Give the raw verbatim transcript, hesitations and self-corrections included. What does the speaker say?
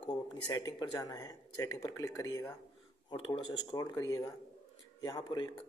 आपको अपनी सेटिंग पर जाना है, सेटिंग पर क्लिक करिएगा और थोड़ा सा स्क्रॉल करिएगा। यहाँ पर एक।